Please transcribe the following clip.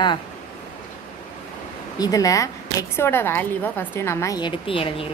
இதில் எக்ஸோட வேல்யூவை ஃபஸ்ட்டு நம்ம எடுத்து எழுதிக்கலாம்.